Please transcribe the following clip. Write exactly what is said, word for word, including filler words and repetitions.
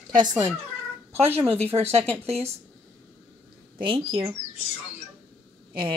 Teslin, pause your movie for a second, please. Thank you.